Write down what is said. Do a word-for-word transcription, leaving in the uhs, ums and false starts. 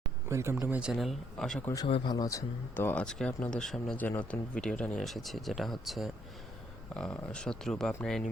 Welcome to my channel. আশা করি সবাই ভালো আছেন। তো আজকে আপনাদের সামনে যে নতুন ভিডিওটা নিয়ে এসেছি, যেটা হচ্ছে শত্রু বা আপনার।